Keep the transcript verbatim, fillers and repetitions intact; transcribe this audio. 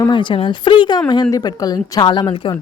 My channel. ఫ్రీగా మెహందీ పెట్టుకోవాలని చాలా మందికి ఉంటుంది.